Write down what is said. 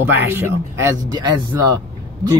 Wabasha as the.